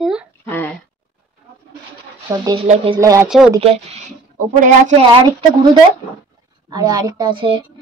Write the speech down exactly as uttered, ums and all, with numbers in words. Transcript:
হ্যাঁ, সব দেশলাই ফেসলাই আছে। ওদিকে ওপরে আছে আরেকটা গুরুদেব, আর আরেকটা আছে।